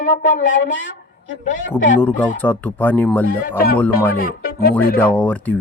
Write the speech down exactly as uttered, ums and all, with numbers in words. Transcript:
कुडनूर गावचा तुफानी मल्ल अमोल माने मोळी डावावरती.